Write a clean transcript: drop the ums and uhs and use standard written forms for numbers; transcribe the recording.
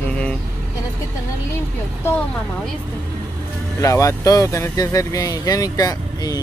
Tienes que tener limpio todo, mamá, ¿oíste? Lavar todo, tenés que ser bien higiénica y.